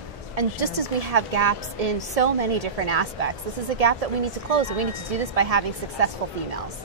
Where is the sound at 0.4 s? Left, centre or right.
Right.